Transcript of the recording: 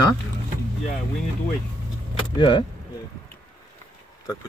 Yeah, we need to wait. Yeah. Tak.